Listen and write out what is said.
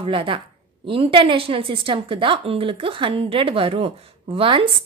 அவ்வளோதான். இன்டர்நேஷ்னல் சிஸ்டம்க்கு தான் உங்களுக்கு 100 வரும். ஒன்ஸ்.